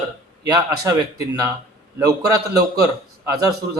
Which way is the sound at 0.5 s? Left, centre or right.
Centre.